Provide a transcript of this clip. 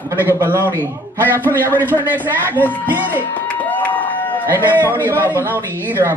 My nigga Baloney. How y'all feeling? Y'all ready for the next act? Let's get it. Ain't nothing phony about Baloney either, I